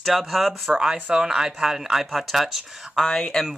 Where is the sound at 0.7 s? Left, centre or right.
Right; by 3.2 s centre.